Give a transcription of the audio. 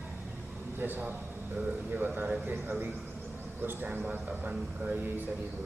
जैसा आप ये बता रहे थे, अभी कुछ टाइम बाद अपन का ये शरीर।